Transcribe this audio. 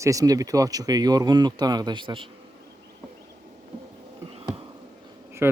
Sesim de bir tuhaf çıkıyor. Yorgunluktan arkadaşlar. Şöyle.